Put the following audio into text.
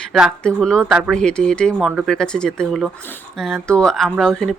রাখতে হলো, তারপরে হেঁটে হেঁটে মণ্ডপের কাছে যেতে হলো। তো আমরা ওখানে।